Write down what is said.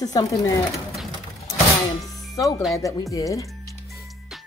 This is something that I am so glad that we did.